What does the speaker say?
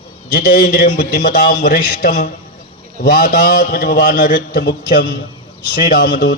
જીતેન્દ્રિયમ બુદ્ધિમતામ વરિષ્ઠમ વાતાત્મજ વાનરથ મુખ્યમ Shri Ramdoot.